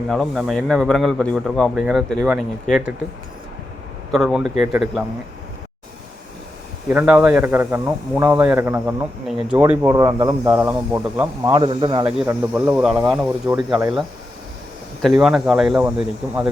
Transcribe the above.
அப்படின்னாலும் நம்ம என்ன விவரங்கள் பதிவிட்டிருக்கோம் அப்படிங்கிறத தெளிவாக நீங்கள் கேட்டுட்டு தொடர்பு கொண்டு கேட்டு எடுக்கலாமுங்க. இரண்டாவதாக இறக்குற கன்றும் மூணாவதாக இறக்குற கன்றும் நீங்கள் ஜோடி போடுறதா இருந்தாலும் தாராளமாக போட்டுக்கலாம். மாடு ரெண்டு நாளைக்கு ரெண்டு பல்ல ஒரு அழகான ஒரு ஜோடி காலையில் தெளிவான காலையில் வந்து நிற்கும். அது.